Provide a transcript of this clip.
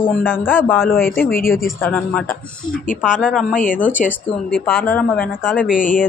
ఉండంగా బాలు అయితే వీడియో తీస్తాడనమాట. ఈ పార్లర్ అమ్మ ఏదో చేస్తూ ఉంది. పార్లర్ అమ్మ వెనకాల.